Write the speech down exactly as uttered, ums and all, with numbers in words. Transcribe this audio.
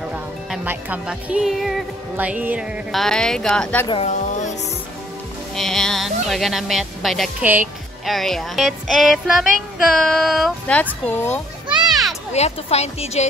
Around. I might come back here later. I got the girls and we're gonna meet by the cake area. It's a flamingo. That's cool. We have to find T J.